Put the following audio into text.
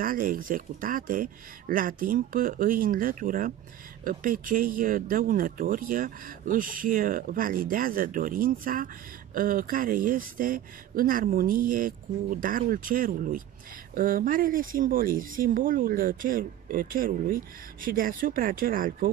Executate la timp îi înlătură pe cei dăunători, își validează dorința care este în armonie cu darul cerului. Marele simbolism, simbolul cerului și deasupra cel al focului.